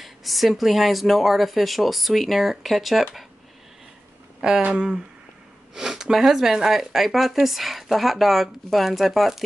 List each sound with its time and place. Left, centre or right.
0.0 s speech: centre
4.4 s speech: centre
5.8 s speech: centre